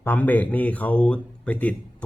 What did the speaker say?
ปั๊มเบรกนี่เขาไปติด